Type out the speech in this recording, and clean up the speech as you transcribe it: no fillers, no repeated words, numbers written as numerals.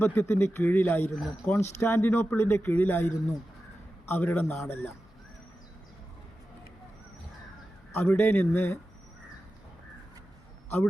ആധിപത്യത്തിന്റെ കീഴിലായിരുന്നു, കോൺസ്റ്റാന്റിനോപ്പിളിന്റെ കീഴിലായിരുന്നു അവരുടെ നാടെല്ലാം. അവിടെ നിന്ന്.